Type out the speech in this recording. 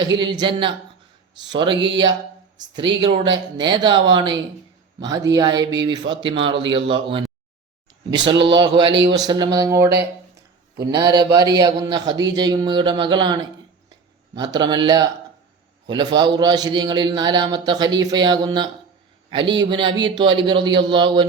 അഹ്ലിൽ ജന്ന, സ്വർഗീയ സ്ത്രീകളുടെ നേതാവാണ് മഹദിയായ ബീവി ഫാത്തിമ റളിയല്ലാഹു അൻഹ. നബി സല്ലല്ലാഹു അലൈഹി വസല്ലം തങ്ങളുടെ പുന്നാര ഭാര്യയാകുന്ന ഖദീജയുമ്മയുടെ മകളാണ്. മാത്രമല്ല, ഖുലഫാഉ റാഷിദീങ്ങളിൽ നാലാമത്തെ ഖലീഫയാകുന്ന അലി ഇബ്നു അബീ ത്വാലിബ് റളിയല്ലാഹു.